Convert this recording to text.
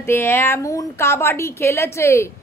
এমন কাবাডি খেলেছে।